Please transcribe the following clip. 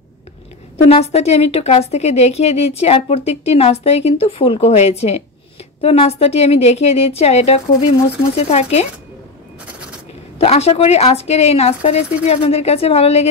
তো নাস্তাটি আমি একটু কাছ থেকে দেখিয়ে দিচ্ছি, আর প্রত্যেকটি নাস্তাই কিন্তু ফুলকো হয়েছে। তো নাস্তাটি আমি দেখিয়ে দিচ্ছি, আর এটা খুবই মুচমুচে থাকে। তো আশা করি আজকের এই নাস্তা রেসিপি আপনাদের কাছে ভালো লেগেছে।